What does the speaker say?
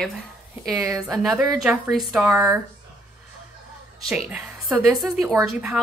Is another Jeffree Star shade. So this is the Orgy